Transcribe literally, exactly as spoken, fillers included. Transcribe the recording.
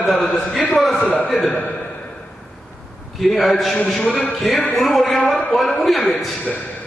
Darajasiga yetib olasizlar dedilar. Keyin aytishuvdi shu deb, keyin uni o'rganib olib, uni ham aytishdi.